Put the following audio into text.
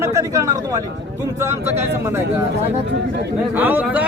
कधी करणार तुम्हाला? तुमचा आमचा काय संबंध आहे का? अहो.